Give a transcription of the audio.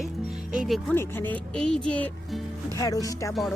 এই দেখুন এখানে এই যে ঢেঁড়সটা বড়।